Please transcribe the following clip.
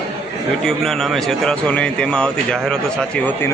યુટ્યુબના નામે છેતરાશો નહીં, તેમાં આવતી જાહેરાતો સાચી હોતી.